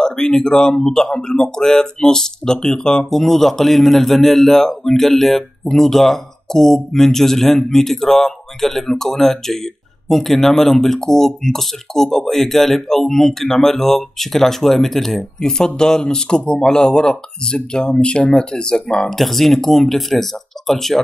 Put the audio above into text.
40 جرام، نوضعهم بالميكرويف نص دقيقة، وبنوضع قليل من الفانيلا وبنقلب، وبنوضع كوب من جوز الهند 100 جرام وبنقلب المكونات جيد. ممكن نعملهم بالكوب، نقص الكوب أو أي قالب، أو ممكن نعملهم بشكل عشوائي مثل هيك. يفضل نسكبهم على ورق الزبدة مشان ما تلزق معنا. التخزين يكون بالفريزر أقل شيء.